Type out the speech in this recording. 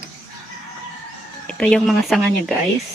Ito yung mga sanga niya, guys.